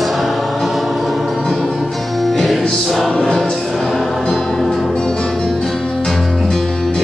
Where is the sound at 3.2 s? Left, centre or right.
Centre.